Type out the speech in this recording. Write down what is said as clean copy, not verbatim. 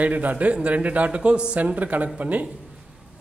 Tattoo, இந்த ரெண்டு டாட்டுக்கும் centre connect பண்ணி.